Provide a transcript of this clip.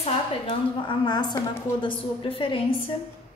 Tá pegando a massa na cor da sua preferência.